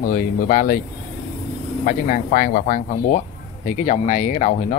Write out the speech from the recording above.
10 13 ly, ba chức năng khoan và khoan khoan búa. Thì cái dòng này cái đầu thì nó.